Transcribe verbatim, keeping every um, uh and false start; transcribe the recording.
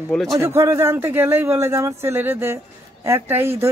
ওই যে খরচ আনতে গেলেই বলে যে আমার ছেলেরে দে, একটা ঈদ।